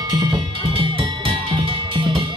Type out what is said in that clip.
(no speech)